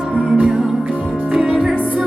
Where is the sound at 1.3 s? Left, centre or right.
Centre.